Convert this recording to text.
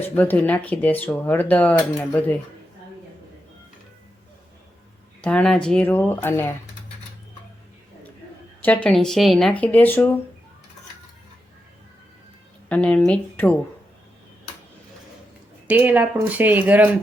બધું નાખી દેશું, હળદર ને બધું, ધાણા જીરું અને ચટણી છે એ નાખી દેશું અને મીઠું. તેલ આપણું છે એ ગરમ.